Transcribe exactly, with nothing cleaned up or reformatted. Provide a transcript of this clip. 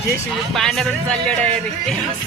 JCB पाण्यातच चालले direct.